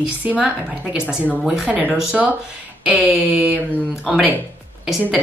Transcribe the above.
Me parece que está siendo muy generoso. Hombre, es interesante.